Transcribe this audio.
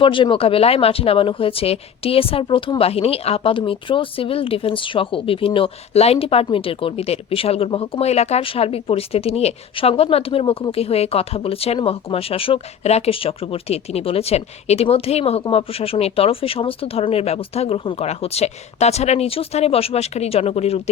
বিপর্যয় মোকাবেলায় মাঠে নামানো হয়েছে টিএসআর প্রথম বাহিনী, আপাদ মিত্র, সিভিল ডিফেন্স সহ বিভিন্ন লাইন ডিপার্টমেন্টের কর্মীদের। বিশালগড় মহকুমা এলাকার সার্বিক পরিস্থিতি নিয়ে সংবাদ মাধ্যমের মুখোমুখি হয়ে কথা বলেছেন মহকুমা শাসক রাকেশ চক্রবর্তী। তিনি বলেছেন, ইতিমধ্যেই মহকুমা প্রশাসনের তরফে সমস্ত ধরনের ব্যবস্থা গ্রহণ করা হচ্ছে। তাছাড়া নিচু স্থানে বসবাসকারী জনগণের।